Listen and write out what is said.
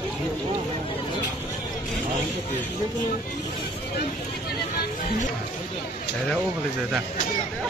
Era o khale jada.